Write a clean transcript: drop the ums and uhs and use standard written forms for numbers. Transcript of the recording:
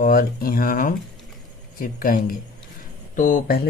और यहाँ हम चिपकाएंगे। तो पहले।